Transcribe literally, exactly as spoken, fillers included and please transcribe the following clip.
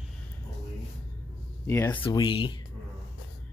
Yes, we.